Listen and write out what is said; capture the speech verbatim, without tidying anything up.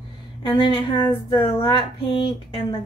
And then it has the light pink and the